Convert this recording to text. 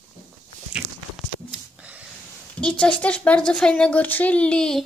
I coś też bardzo fajnego, czyli